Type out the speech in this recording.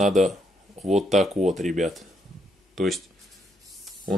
Надо вот так вот, ребят. То есть у